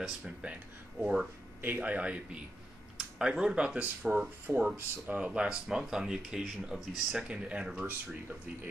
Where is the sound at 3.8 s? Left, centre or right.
Right; by 7.2 s centre.